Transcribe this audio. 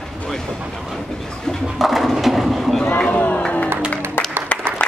Oj, gammal Artemis.